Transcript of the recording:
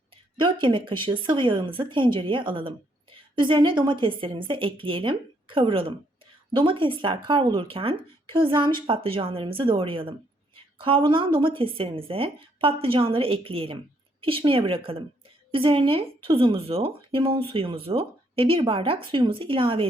4 yemek kaşığı sıvı yağımızı tencereye alalım. Üzerine domateslerimizi ekleyelim, kavuralım. Domatesler kavrulurken közlenmiş patlıcanlarımızı doğrayalım. Kavrulan domateslerimize patlıcanları ekleyelim. Pişmeye bırakalım. Üzerine tuzumuzu, limon suyumuzu ve bir bardak suyumuzu ilave